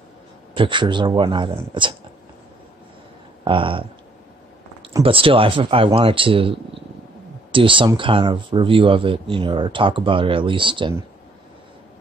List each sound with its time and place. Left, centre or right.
0.6 s speech: centre
3.4 s speech: right
4.9 s speech: right